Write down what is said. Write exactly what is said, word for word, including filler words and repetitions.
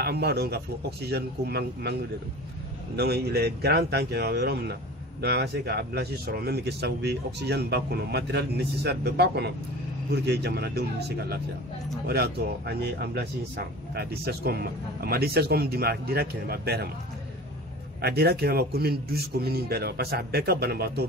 An b'a dɔn k'a fɔ oxygène ko manque de don. Donc il est grand temps que an bɛ yɔrɔ min na, donc an ka se ka ambulance sɔrɔ min bɛ kɛ sababu ye oxygène b'a kɔnɔ, matériel nécessaire bɛɛ b'a kɔnɔ pour que jamanadenw bɛ se ka lafiya. O de y'a to an ye ambulance in san k'a di C S C O M ma. A ma di C S C O M di ma, a dira Kɛɲɛba bɛɛ de ma. A dira Kɛɲɛba commune douze commune bɛɛ de ma, parce que a bɛɛ ka banabaatɔ.